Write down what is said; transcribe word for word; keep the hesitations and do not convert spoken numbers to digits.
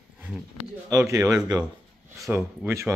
Okay, let's go. So, which one?